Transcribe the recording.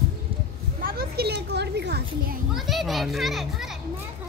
बाबा उसके लिए एक और भी घास ले आई हूँ। हाँ, खा रहा है।